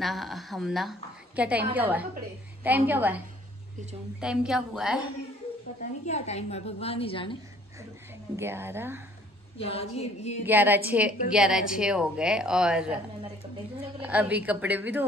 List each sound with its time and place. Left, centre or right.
0.0 s a woman's voice: centre
4.2 s a woman's voice: centre
5.8 s a woman's voice: left
8.4 s a woman's voice: centre
9.6 s a woman's voice: centre
10.4 s a woman's voice: centre
14.0 s a woman's voice: centre